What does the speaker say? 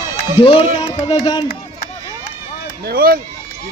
જોરદાર પ્રદર્શન. મેહુલ.